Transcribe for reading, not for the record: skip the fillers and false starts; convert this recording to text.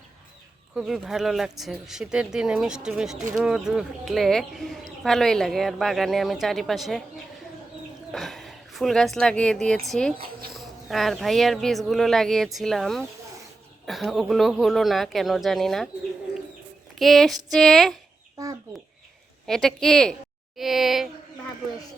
খুবই ভালো লাগছে। শীতের দিনে মিষ্টি মিষ্টি রোদ উঠলে ভালোই লাগে। আর বাগানে আমি চারিপাশে ফুল গাছ লাগিয়ে দিয়েছি, আর ভাইয়ার বীজগুলো লাগিয়েছিলাম, ওগুলো হলো না কেন জানি না। কে এসছে? বাবু। এটা কে? কে? বাবু।